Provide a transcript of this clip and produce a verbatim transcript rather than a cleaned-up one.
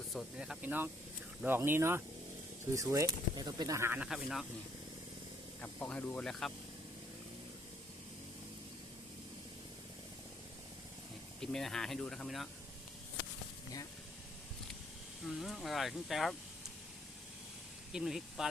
สดๆเลยนะครับพี่น้อง ดอกนี้เนาะ สวยๆแล้วก็เป็นอาหารนะครับพี่น้องนี่ กลับกล้องให้ดูกันเลยครับ นี่กินเป็นอาหารให้ดูนะครับพี่น้อง เนี่ย อืมอร่อยขึ้นใจครับ กินพริกปลา